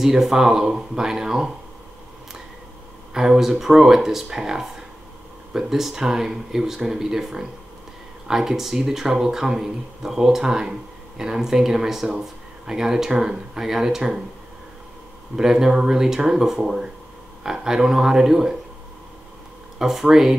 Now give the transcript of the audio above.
Easy to follow by now. I was a pro at this path, but this time it was going to be different. I could see the trouble coming the whole time, and I'm thinking to myself, I gotta turn, I gotta turn. But I've never really turned before. I don't know how to do it. Afraid.